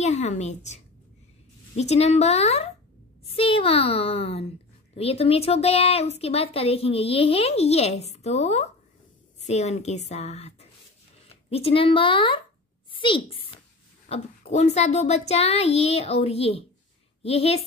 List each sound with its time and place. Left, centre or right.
0.0 s a woman's voice: left
11.5 s a woman's voice: left